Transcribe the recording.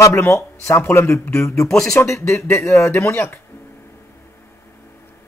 Probablement, c'est un problème de possession démoniaque.